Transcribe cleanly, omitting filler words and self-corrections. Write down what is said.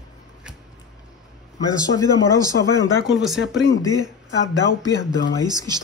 Mas a sua vida amorosa só vai andar quando você aprender a dar o perdão. É isso que está.